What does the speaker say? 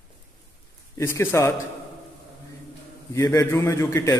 इसके साथ ये बेडरूम है जो कि।